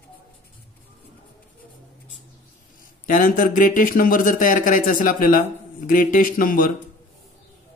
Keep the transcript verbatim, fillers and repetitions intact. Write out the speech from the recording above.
त्यानंतर greatest number जर तयार करायचा असेल आपल्याला, ग्रेटेस्ट नंबर.